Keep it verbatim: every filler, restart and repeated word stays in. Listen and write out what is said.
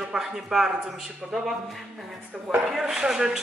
Pachnie, bardzo mi się podoba, tak więc to była pierwsza rzecz.